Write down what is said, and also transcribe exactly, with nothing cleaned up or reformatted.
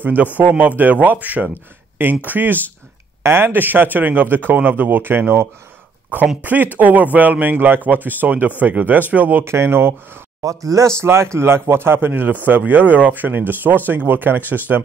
In the form of the eruption, increase and the shattering of the cone of the volcano, complete overwhelming like what we saw in the Fagradalsfjall volcano, but less likely like what happened in the February eruption in the Svartsengi volcanic system.